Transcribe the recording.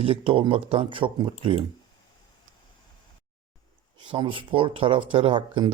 Birlikte olmaktan çok mutluyum. Samsunspor taraftarı hakkında.